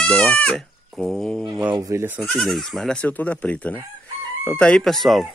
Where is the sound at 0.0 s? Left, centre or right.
Centre.